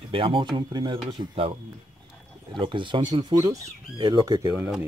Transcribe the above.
Veamos un primer resultado. Lo que son sulfuros es lo que quedó en la unidad.